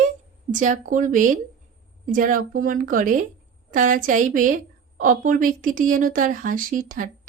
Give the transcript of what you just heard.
যা করবেন, যারা অপমান করে তারা চাইবে অপর ব্যক্তিটি যেন তার হাসি ঠাট্টা।